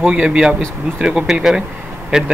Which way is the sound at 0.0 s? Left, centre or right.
Centre.